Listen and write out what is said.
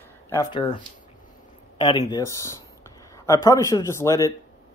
After adding this, I probably should have just let it.